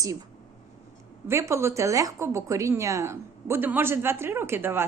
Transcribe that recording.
Виполоти легко, бо коріння буде, може, 2-3 роки давати.